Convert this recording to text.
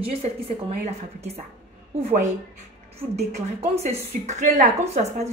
Dieu sait qui sait comment il a fabriqué ça. Vous voyez, vous déclarez comme c'est sucré là, comme ça se passe.